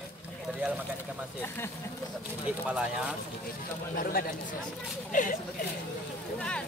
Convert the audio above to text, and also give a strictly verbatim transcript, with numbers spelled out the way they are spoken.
Tutorial makan ikan masin. Gigit kepalanya. Baru badannya.